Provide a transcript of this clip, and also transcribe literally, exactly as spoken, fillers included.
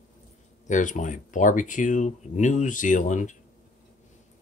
There's my barbecue New Zealand.